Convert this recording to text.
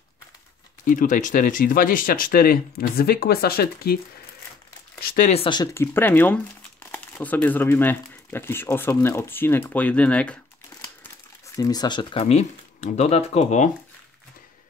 I tutaj 4, czyli 24 zwykłe saszetki, 4 saszetki premium. To sobie zrobimy jakiś osobny odcinek, pojedynek z tymi saszetkami. Dodatkowo